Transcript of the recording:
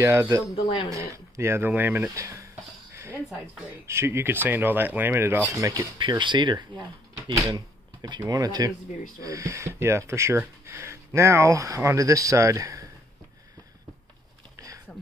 The laminate. Yeah, the laminate. The inside's great. Shoot, you could sand all that laminate off and make it pure cedar. Yeah. Even if you wanted to. That needs to be restored. Yeah, for sure. Now, onto this side.